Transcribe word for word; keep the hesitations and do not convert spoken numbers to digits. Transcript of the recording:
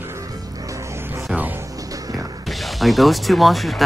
So, yeah. Like those two monsters that.